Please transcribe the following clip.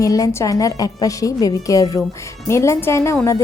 Mainland চায়নার একপাশেই baby care room. Mainland China ওনাদের।